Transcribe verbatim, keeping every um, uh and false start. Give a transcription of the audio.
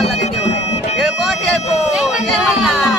मल्हारी देव आहे. येळकोट येळकोट, जय मल्हार.